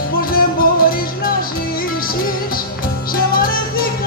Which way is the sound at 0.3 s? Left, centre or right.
Left.